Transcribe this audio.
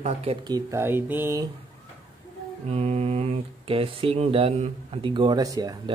Paket kita ini casing dan anti gores ya.